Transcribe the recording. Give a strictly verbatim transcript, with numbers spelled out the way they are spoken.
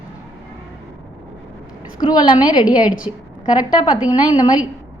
Screw எல்லாமே ready ஆகிடுச்சு. கரெக்டாக பார்த்தீங்கன்னா இந்த மாதிரி.